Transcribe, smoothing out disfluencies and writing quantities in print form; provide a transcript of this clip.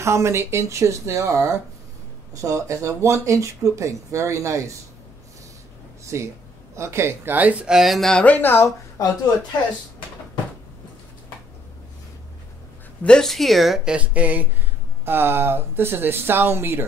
How many inches they are. So it's a 1-inch grouping. Very nice. See. Okay, guys, and right now I'll do a test. This here is a sound meter.